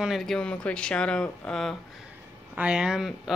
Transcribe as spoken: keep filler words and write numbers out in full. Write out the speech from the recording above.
Wanted to give him a quick shout out. Uh, I am.